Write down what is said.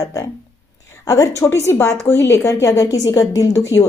जाता है। अगर छोटी सी बात को ही लेकर के अगर किसी का दिल दुखी हो।